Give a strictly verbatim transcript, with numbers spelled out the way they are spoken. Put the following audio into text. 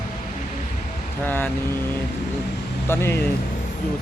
ธานี ตอนนี้อยู่